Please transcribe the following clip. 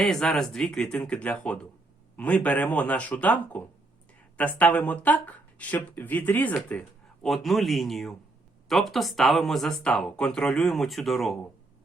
Неї зараз дві клітинки для ходу. Ми беремо нашу дамку та ставимо так, щоб відрізати одну лінію. Тобто ставимо заставу, контролюємо цю дорогу.